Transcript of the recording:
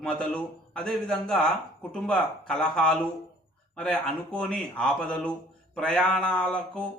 రుగ్మతలు, అదేవిధంగా కుటుంబ కలహాలు, మరి అనుకోని ఆపదలు, ప్రయాణాలకు.